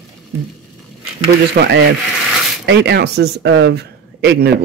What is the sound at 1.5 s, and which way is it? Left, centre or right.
Speech, right.